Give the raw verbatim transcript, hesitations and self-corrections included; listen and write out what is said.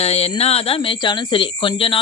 என்ன தான் மேய்ச்சாலும் சரி, கொஞ்ச நாள்.